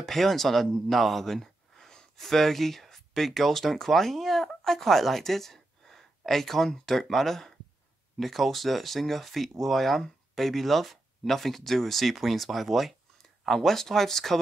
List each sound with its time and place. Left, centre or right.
0.0 s speech: centre